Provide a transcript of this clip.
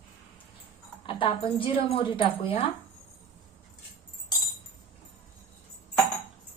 आता आपण जिरं मोहरी टाकूया.